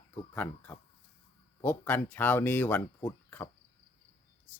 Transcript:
ทุกท่านครับ พบกันเช้านี้วันพุธครับ